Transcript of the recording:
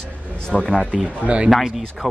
Just looking at the 90s.